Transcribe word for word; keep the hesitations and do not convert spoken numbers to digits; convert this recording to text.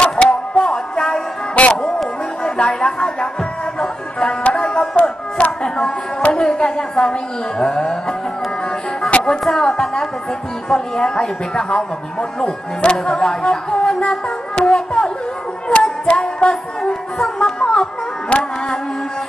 ของป้อใจบ่หูมีไหนละข้าอย่างแม่น้อยใจมาได้ก็เปิดสักหน่อย มันคือการอย่างซองไม่ยี เออ ขอบคุณเจ้าตอนนั้นเป็นเศรษฐีก็เลี้ยง ให้เป็นถ้าเฮาแบบมีมดลูกนี่มันเลยก็ได้ ขอบคุณนะตั้งตัวก็เลี้ยงหัวใจบ่เสียงสมามอบน้ำหวาน